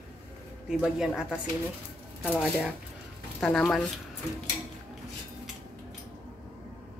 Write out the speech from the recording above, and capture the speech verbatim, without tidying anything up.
Di bagian atas ini kalau ada tanaman.